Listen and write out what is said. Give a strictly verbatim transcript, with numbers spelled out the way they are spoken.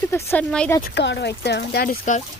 Look at the sunlight. That's God right there. That is God.